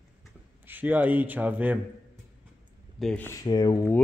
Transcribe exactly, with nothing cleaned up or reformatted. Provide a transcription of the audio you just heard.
Și aici avem deșeuri.